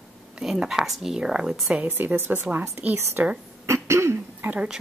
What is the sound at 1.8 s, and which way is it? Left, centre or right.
A woman's voice, right.